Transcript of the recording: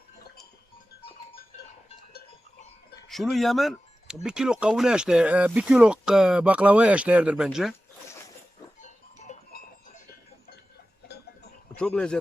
Şunu yemen 1 kilo kavuna eşdeğer, 1 kilo baklavaya eşdeğerdir bence. Çok lezzetli.